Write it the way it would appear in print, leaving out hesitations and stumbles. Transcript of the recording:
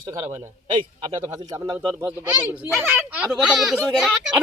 খারাপ হয় না। এই আপনি এত ফাজিল, আপনার নামে বদনাম করেছেন, আপনি বদনাম করতেছেন কেন?